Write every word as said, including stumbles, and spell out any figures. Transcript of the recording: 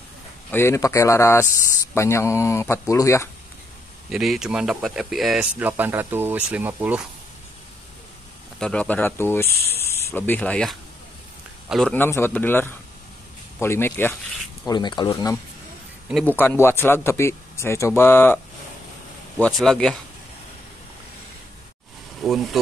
Oh ya, ini pakai laras panjang empat puluh ya. Jadi cuma dapat F P S delapan ratus lima puluh atau delapan ratus lebih lah ya. Alur enam sahabat bediler, Polymax ya, Polymax alur enam. Ini bukan buat slug, tapi saya coba buat slug ya. Untuk